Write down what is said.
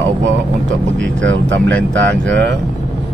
Over untuk pergi ke Hutan Melintang ke.